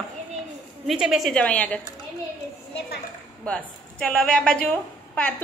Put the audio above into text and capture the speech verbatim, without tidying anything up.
નીચે બેસી જાવ અહીંયા આગળ. બસ, ચલો હવે આ બાજુ પાર્થ.